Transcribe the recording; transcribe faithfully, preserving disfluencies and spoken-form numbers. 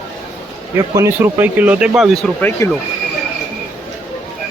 एकोणीस रुपये किलो ते बावीस रुपये किलो.